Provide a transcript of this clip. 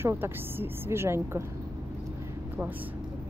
Так свіженько. Клас.